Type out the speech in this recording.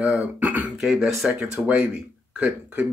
Gave that second to Wavy. Couldn't.